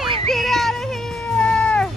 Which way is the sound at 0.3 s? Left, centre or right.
Centre.